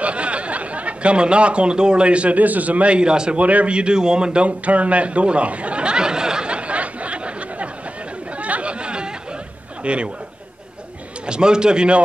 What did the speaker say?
Come a knock on the door, lady said, "This is a maid." I said, "Whatever you do, woman, don't turn that doorknob." Anyway, as most of you know,